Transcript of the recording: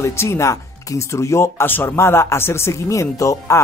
De China, que instruyó a su armada a hacer seguimiento a